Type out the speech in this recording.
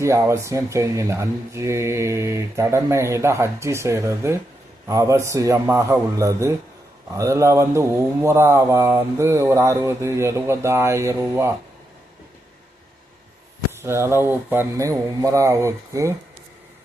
அவசியம் செய்யணும். 5 கடமைகளை ஹஜ்ஜி செய்கிறது அவசியமாக உள்ளது. அதில் வந்து உம்ராவை வந்து ஒரு 60-70,000 ரூபா செலவு பண்ணி உம்ராவுக்கு.